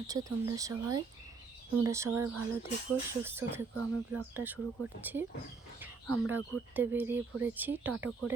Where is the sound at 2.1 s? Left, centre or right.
Right.